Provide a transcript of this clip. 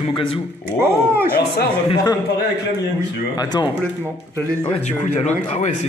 Tomokazu. Oh, alors ça, on va pouvoir comparer avec la mienne, tu vois. Attends. Complètement. J'allais le dire. Ouais, du coup, il y a l'autre. Ah ouais, c'est